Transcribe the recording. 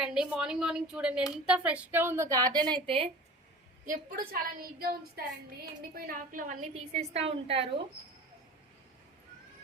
అండి morning morning చూడండి ఎంత ఫ్రెష్గా ఉందో గార్డెన్ అయితే. ఎప్పుడు చాలా నీట్గా ఉంచుతారండి. ఎండిపోయిన ఆకులు అవన్నీ తీసేస్తూ ఉంటారు.